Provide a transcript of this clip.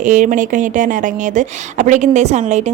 7 മണി കഴിഞ്ഞിട്ടാണ് ഇറങ്ങിയത്. അപ്പോഴേക്കും ദേ സൺലൈറ്റും.